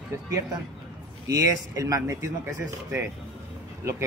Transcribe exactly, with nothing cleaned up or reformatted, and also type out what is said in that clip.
Despiertan. Y es el magnetismo que es este lo que